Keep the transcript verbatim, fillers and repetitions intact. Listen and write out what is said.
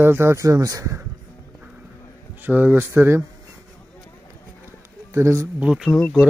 Değerli takipçilerimiz, şöyle göstereyim. Deniz bulutunu göre.